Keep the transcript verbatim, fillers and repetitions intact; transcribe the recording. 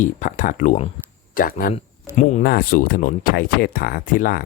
พระธาตุหลวง จากนั้นมุ่งหน้าสู่ถนนชัยเชษฐาธิราช